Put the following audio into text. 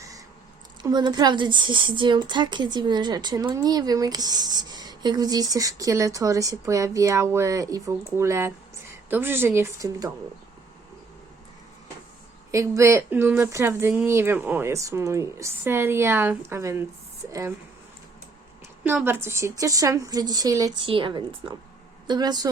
Bo naprawdę dzisiaj się dzieją takie dziwne rzeczy. No nie wiem, jakieś, jak widzieliście, szkieletory się pojawiały i w ogóle. Dobrze, że nie w tym domu. Jakby, no naprawdę nie wiem, o, jest mój serial, a więc no bardzo się cieszę, że dzisiaj leci, a więc no. Dobra,